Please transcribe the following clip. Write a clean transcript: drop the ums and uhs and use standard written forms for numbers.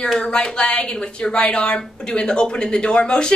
Your right leg and with your right arm doing the opening the door motion.